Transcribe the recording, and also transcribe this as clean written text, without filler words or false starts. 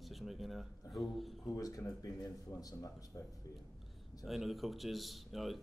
Decision making, yeah. And who has kind of been the influence in that respect for you? I know the coaches, you know.